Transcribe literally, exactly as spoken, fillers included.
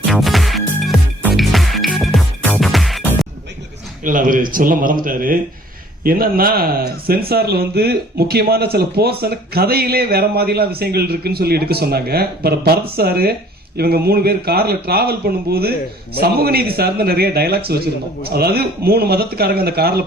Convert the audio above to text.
இல்ல, அவரு சொல்ல மறந்துட்டாரு. என்னன்னா, சென்சார்ல வந்து முக்கியமான சில போர்ஷன் கதையிலே வேற மாதிரிலாம் விஷயங்கள் இருக்குன்னு சொல்லி எடுக்க சொன்னாங்க. அப்புறம் பரத் சாரு இவங்க மூணு பேர் கார்ல டிராவல் பண்ணும்போது சமூக நீதி சார்ந்த நிறைய டைலாக்ஸ் வச்சிருந்தோம். அதாவது மூணு மதத்துக்காரங்க அந்த கார்ல.